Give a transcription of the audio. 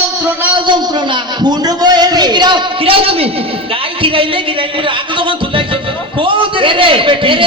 যন্ত্রণা, যন্ত্রণা। হুন রে বো, এ রে। তুমি কিরাও, কিরাও তুমি। গাই কিরাইলে কিরাইলে, রাগ যখন তুলাইছো। ও এরে, এরে।